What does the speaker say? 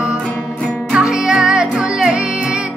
تحيات العيد.